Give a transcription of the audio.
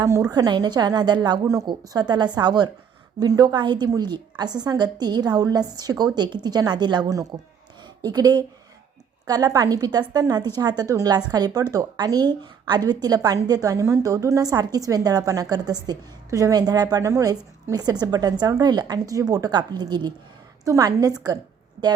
मूर्ख नयनाच्या नादाला लागू नको, स्वतःला सावर, बिंडोक आहे ती मुलगी, असं सांगत ती राहुलला शिकवते की तिच्या नादी लागू नको. इकडे कला पाणी पित असताना तिच्या हातातून ग्लास खाली पडतो आणि अद्वैत तिला पाणी देतो आणि म्हणतो, तू ना सारखीच वेंधळापणा करत असते, तुझ्या वेंधळापणामुळेच मिक्सरचं बटन चालून राहिलं आणि तुझी बोटं कापली गेली, तू मान्यच कर. त्या.